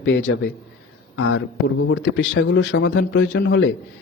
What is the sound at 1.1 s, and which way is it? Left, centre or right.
A man's voice, left.